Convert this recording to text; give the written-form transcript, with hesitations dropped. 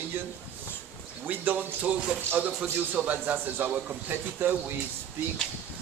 We don't talk of other producers of Alsace as our competitor. We speak